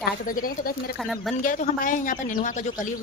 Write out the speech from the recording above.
8 बज रहे हैं। तो गाइस मेरा खाना बन गया है। तो हम आए हैं यहाँ पर नेनुआ का जो कली।